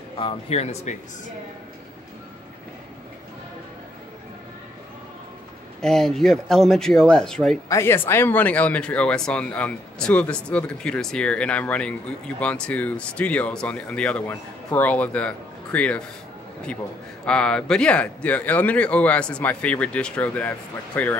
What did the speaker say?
Here in the space. And you have Elementary OS, right? Yes, I am running Elementary OS on two of the computers here, and I'm running Ubuntu Studios on the other one for all of the creative people. But yeah, Elementary OS is my favorite distro that I've played around.